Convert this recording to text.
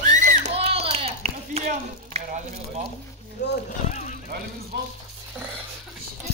Бали! Офігенно. Реально мінус бал? Реально мінус бал?